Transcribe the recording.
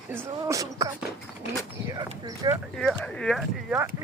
Zo'n kap. Ja.